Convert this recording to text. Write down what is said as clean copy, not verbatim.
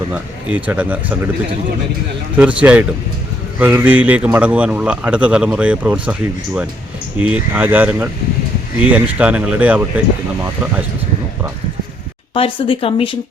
ഈ ചടങ്ങ് സംഘടിപ്പിച്ചിരിക്കുന്നു. തീർച്ചയായിട്ടും പ്രകൃതിയിലേക്ക് മടങ്ങുവാനുള്ള അടുത്ത തലമുറയെ പ്രോത്സാഹിപ്പിക്കുവാൻ ഈ ആചാരങ്ങൾ, ഈ അനുഷ്ഠാനങ്ങൾ ഇടയാവട്ടെ എന്ന് മാത്രം ആശംസിക്കുന്നു, പ്രാർത്ഥിക്കുന്നു. പരിസ്ഥിതി കമ്മീഷൻ.